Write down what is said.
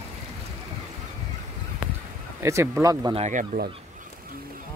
यो चाहिँ ब्लक बनायो क्या, ब्लक।